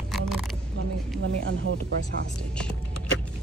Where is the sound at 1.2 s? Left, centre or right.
Right.